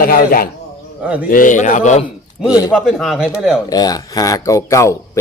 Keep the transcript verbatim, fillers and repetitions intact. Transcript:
นะครับอาจารย์ เออ นี่ครับผม มือนี่ว่าเป็นหาใครไปแล้ว เออห้าเก้าเก้า